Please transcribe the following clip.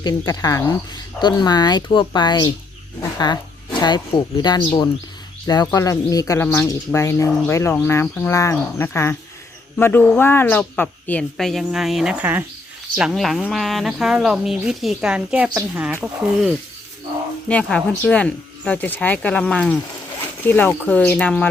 เป็นกระถางต้นไม้ทั่วไปนะคะ ใช้ปลูกอยู่ด้านบน แล้วก็มีกระมังอีกใบหนึ่งไว้รองน้ำข้างล่างนะคะ มาดูว่าเราปรับเปลี่ยนไปยังไงนะคะ หลังๆมานะคะ เรามีวิธีการแก้ปัญหาก็คือ เนี่ยค่ะเพื่อนๆ เราจะใช้กระมัง ที่เราเคยนำมา